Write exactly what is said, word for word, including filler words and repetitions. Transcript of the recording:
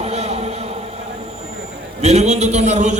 వెలుగొందుతున్న రోజు.